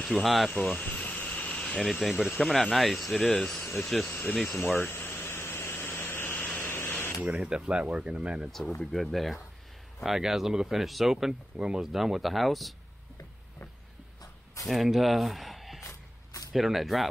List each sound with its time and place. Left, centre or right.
0.0 s speech: centre
0.5 s a sound: left
1.9 s speech: centre
4.1 s speech: left
4.5 s a sound: left
7.2 s speech: centre
8.5 s speech: centre
14.2 s a sound: left
14.7 s speech: centre